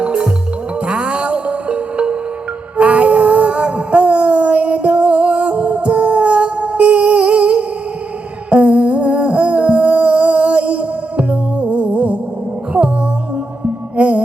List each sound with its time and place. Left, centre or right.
0.0 s music: right
2.7 s a sound: right
8.4 s humming: right
11.9 s music: right
13.9 s music: right